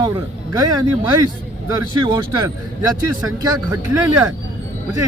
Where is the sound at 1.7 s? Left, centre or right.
Centre.